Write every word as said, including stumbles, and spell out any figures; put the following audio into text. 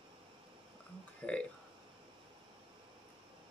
Okay.